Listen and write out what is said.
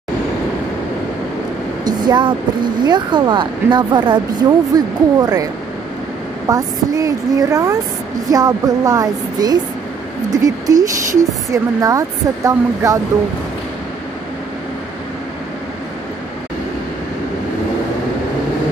Я приехала на Воробьевы горы. Последний раз я была здесь в 2017 году.